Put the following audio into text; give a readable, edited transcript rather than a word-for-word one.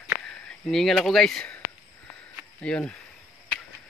Hiningal ako guys. Ayun.